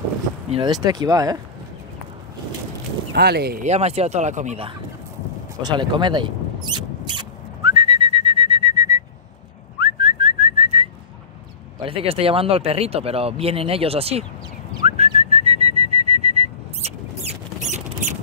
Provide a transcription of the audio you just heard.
Mira, este aquí va, ¿eh? Vale, ya me has tirado toda la comida. Pues ale, comed ahí. Parece que está llamando al perrito, pero vienen ellos así.